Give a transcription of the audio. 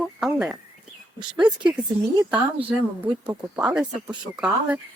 Але у шведських ЗМІ там вже, мабуть, покопалися, пошукали.